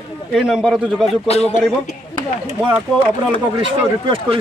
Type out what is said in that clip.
এই নাম্বাৰতো যোগাযোগ কৰিব পাৰিব। মই আকৌ আপোনালোকক ৰিকুৱেষ্ট কৰিছোঁ।